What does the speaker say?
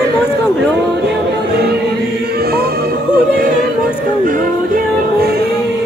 Con gloria morir, oh, juremos con gloria morir.